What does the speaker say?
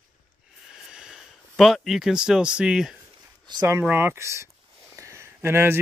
But you can still see some rocks. And as